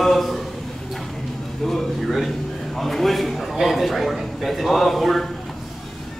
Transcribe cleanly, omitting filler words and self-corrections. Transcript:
Do it. You ready? On the whistle. Pay attention, Porter. Pay attention. Hold on, Porter.